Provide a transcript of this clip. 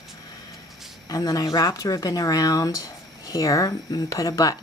And then I wrapped ribbon around here and put a button.